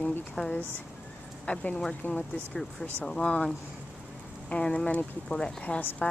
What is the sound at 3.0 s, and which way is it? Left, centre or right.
Speech, centre.